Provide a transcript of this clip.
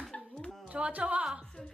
좋아, 좋아.